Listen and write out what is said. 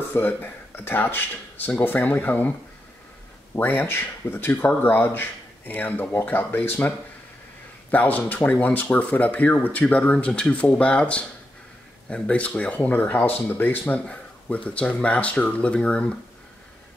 Foot attached single family home ranch with a two-car garage and a walkout basement. 1,021 square foot up here with two bedrooms and two full baths, and basically a whole nother house in the basement with its own master living room.